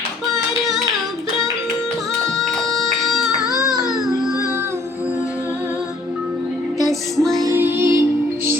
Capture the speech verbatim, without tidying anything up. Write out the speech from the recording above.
परब्रह्मा तस्मै.